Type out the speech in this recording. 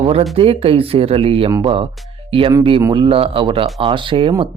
ಅವರದ್ದೇ ಕೈ ಸೇರಲಿ ಎಂಬ MB Mulla ಅವರ ಆಶಯ ಮತ್ತು.